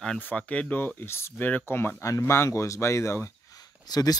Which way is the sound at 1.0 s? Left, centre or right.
Left.